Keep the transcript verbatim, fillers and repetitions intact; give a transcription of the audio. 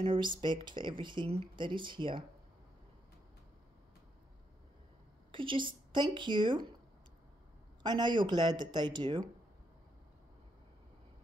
And a respect for everything that is here. Could you thank you? I know you're glad that they do.